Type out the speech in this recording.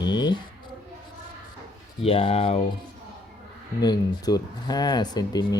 ยาว 1.5 เซนติเม